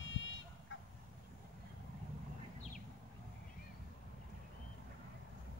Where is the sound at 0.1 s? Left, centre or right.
Left.